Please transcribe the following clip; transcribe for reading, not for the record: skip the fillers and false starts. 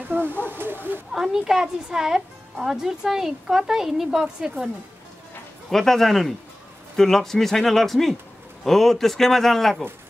अनि काजी साहेब, हजुर चाहिँ कता हिँड्ने बक्सेको नि? कता जानु नि, त्यो लक्ष्मी छैन लक्ष्मी हो, त्यसकैमा जान लाको।